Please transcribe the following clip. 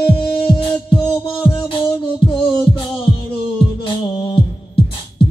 তোমার মন প্রতারণা।